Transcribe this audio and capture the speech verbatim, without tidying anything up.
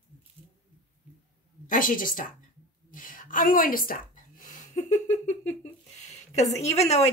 I should just stop. I'm going to stop. Because even though I